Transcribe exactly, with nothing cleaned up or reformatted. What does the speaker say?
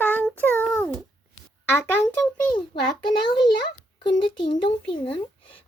깡총. 아, 깡총핑 와꾸나 홀라. 근데 딩동핑은?